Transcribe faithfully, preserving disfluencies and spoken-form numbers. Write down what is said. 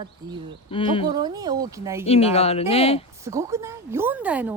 っていうところに大きな意義があって、意味があるね。すごくない？よんだいの。